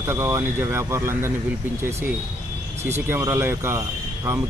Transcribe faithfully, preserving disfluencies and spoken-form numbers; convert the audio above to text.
వర్తక వాణిజ్య వ్యాపారులందరినీ పిలిపించేసి సీసీ కెమెరాల యొక్క ప్రాముఖ్యత.